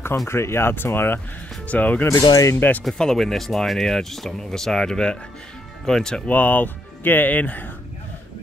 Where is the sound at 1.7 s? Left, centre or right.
Left.